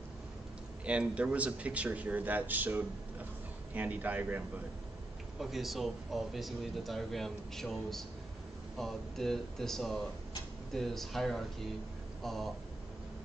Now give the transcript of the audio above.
And there was a picture here that showed a handy diagram, but... Okay, so basically the diagram shows this hierarchy.